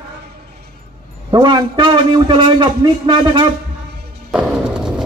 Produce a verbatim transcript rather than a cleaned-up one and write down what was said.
ระหว่างเจ้านิวเจริญกับนิกนัทนะครับ